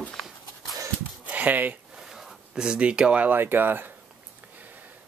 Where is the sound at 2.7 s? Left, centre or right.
Right.